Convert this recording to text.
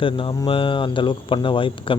நம்ம அந்தளவுக்கு பண்ண வாய்ப்பு கம்மி.